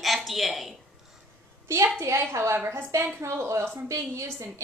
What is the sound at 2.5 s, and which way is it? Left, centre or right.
Speech, right.